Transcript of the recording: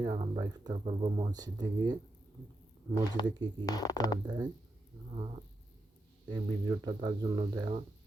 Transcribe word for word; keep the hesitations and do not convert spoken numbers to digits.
আর আমরা ইফতার করব মসজিদে গিয়ে। মসজিদে কী কী ইফতার দেয়, এই ভিডিওটা তার জন্য দেওয়া।